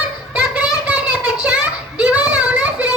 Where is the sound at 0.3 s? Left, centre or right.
Centre.